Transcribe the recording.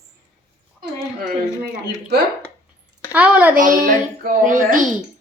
இப்போ அவ்வளோதான். அழகான ரெடி.